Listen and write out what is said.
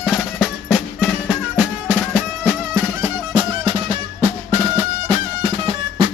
(no speech)